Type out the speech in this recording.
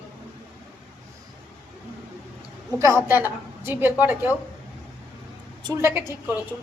মুখে হাত দেয় না, জিভ বের করে কেউ। চুলটাকে ঠিক করো, চুল।